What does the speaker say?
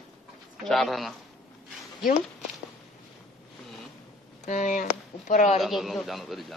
चार ना। क्यों? हाँ, ऊपर और एक दो। जानो।